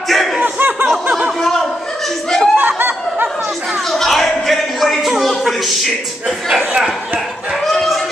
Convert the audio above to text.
Damn it! Oh my God! She's been killed! She's been killed! I am getting way too old for this shit!